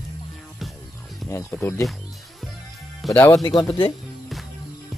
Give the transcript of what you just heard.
Yan, patulje. Padawat ni kuan patulje.